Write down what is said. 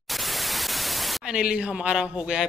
Finally हमारा हो गया है।